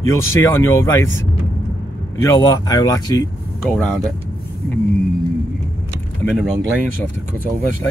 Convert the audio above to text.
You'll see it on your right. You know what? I will actually go around it. I'm in the wrong lane, so I have to cut over slightly.